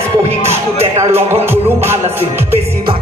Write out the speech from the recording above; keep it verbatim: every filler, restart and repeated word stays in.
পঢ়ি থাকোঁতে তাৰ লগনবোৰো ভাল আছিল বেছিভাগ।